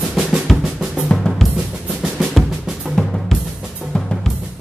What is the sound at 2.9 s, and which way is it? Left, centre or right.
Drum, centre.